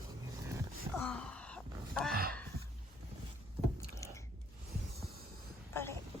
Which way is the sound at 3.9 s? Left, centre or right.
Centre.